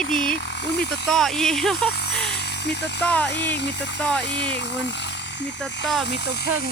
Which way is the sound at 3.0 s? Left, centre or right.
Centre.